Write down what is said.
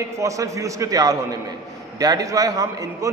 एक fossil fuels के तैयार होने में। That is why हम इनको।